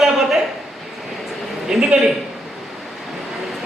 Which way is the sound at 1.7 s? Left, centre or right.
Centre.